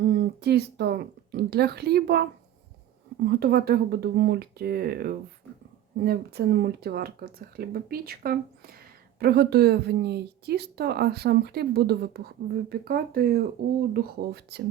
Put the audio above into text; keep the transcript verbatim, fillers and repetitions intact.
Тісто для хліба. Готувати його буду в мульті... Не, це не мультиварка, це хлібопічка. Приготую в ній тісто, а сам хліб буду випікати у духовці.